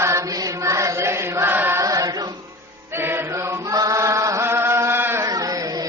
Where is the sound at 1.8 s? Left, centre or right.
Right.